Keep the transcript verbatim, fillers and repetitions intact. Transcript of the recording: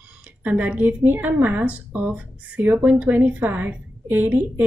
And that gives me a mass of zero point two five eight eight.